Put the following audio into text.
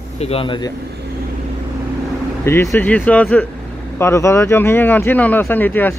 谢各位再见。以及4742次，八度发车将平阳港天堂的三节地下。